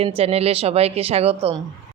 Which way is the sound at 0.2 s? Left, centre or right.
Right.